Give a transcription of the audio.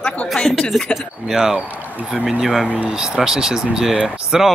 Taką pajęczynkę. Miał. I wymieniłem i strasznie się z nim dzieje.